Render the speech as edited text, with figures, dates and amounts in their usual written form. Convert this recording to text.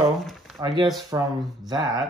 So I guess from that,